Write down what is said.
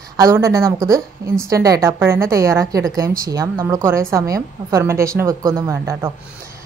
അതുകൊണ്ട് തന്നെ നമുക്കിത് ഇൻസ്റ്റൻ്റായിട്ട് അപ്പോഴന്നെ തയ്യാറാക്കി എടുക്കുകയും ചെയ്യാം. നമ്മൾ കുറേ സമയം ഫെർമെൻറ്റേഷന് വെക്കൊന്നും വേണ്ട കേട്ടോ.